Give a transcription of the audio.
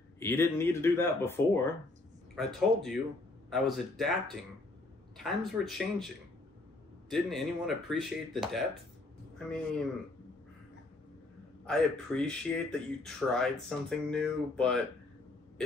He didn't need to do that before. I told you I was adapting. Times were changing. Didn't anyone appreciate the depth? I mean, I appreciate that you tried something new, but